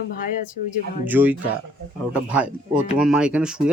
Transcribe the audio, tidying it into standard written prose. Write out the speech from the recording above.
ভাই আছে, ওই যে ভাই। জয়িতা। আর ওটা ভাই। ও, তোমার মা এখানে শুয়ে।